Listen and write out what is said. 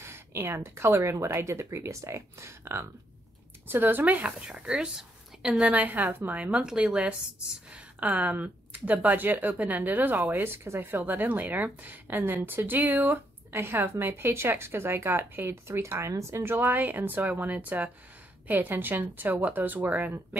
and color in what I did the previous day. So those are my habit trackers. And then I have my monthly lists, the budget open-ended as always, because I fill that in later. And then to do, I have my paychecks because I got paid 3 times in July, and so I wanted to pay attention to what those were and